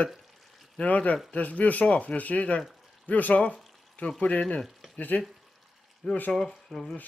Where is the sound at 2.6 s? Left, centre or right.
Centre.